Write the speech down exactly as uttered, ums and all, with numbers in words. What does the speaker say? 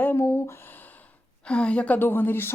Яка довго не рішається.